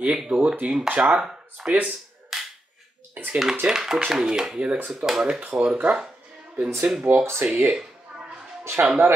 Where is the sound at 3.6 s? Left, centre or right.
Centre.